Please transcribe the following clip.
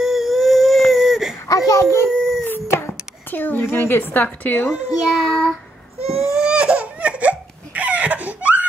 Okay, I get stuck too. You're gonna get stuck too? Yeah.